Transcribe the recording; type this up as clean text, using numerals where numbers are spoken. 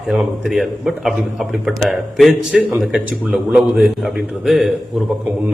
இதெல்லாம் நமக்கு தெரியாது. பட் அப்படிப்பட்ட பேச்சு அந்த கட்சிக்குள்ள உழவுது அப்படின்றது ஒரு பக்கம் உண்மை.